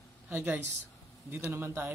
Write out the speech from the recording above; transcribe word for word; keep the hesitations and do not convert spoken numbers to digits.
Hi guys, dito naman tayo.